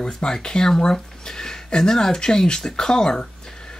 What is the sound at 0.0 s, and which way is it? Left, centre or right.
Speech, left.